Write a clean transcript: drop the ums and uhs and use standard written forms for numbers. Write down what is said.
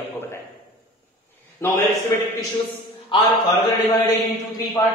आपको बताया। Now meristematic tissues are further divided into three parts.